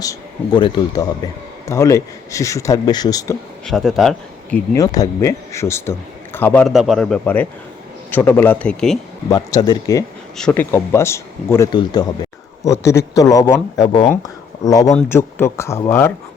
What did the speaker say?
গড়ে তুলতে হবে। তাহলে শিশু থাকবে সুস্থ, সাথে তার কিডনিও থাকবে সুস্থ। খাবার দাবারের ব্যাপারে ছোটোবেলা থেকেই বাচ্চাদেরকে সঠিক অভ্যাস গড়ে তুলতে হবে। অতিরিক্ত লবণ এবং লবণযুক্ত খাবার।